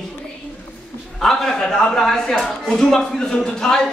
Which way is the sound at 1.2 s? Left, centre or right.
Centre.